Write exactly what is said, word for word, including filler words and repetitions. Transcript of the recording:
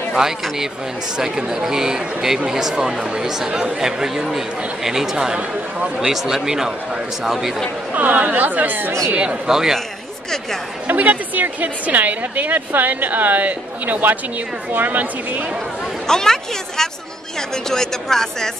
I can even second that he gave me his phone number. He said, whatever you need at any time, please let me know, because I'll be there. Oh, that's so sweet. Oh, yeah. Yeah, he's a good guy. And we got to see your kids tonight. Have they had fun, uh, you know, watching you perform on T V? Oh, my kids absolutely have enjoyed the process.